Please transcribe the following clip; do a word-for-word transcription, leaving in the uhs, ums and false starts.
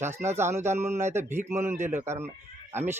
शासनाचं अनुदान म्हणून नाही तर भीक म्हणून दिलं, कारण आम्ही.